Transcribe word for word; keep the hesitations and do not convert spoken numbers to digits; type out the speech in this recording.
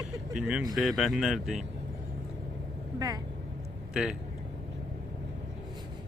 Bilmiyorum. D. Ben neredeyim? B. D.